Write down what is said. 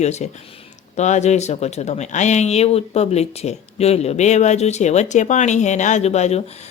છે. તો આ જોઈ શકો છો તમે, અહીંયા એવું જ પબ્લિક છે. જોઈ લો, બે બાજુ છે, વચ્ચે પાણી છે અને આજુબાજુ.